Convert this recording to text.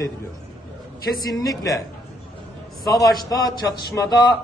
Ediliyor. Kesinlikle savaşta, çatışmada.